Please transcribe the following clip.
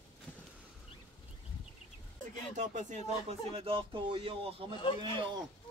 تا پسین، تا پسین، داغ تو یه و خمه دیونه.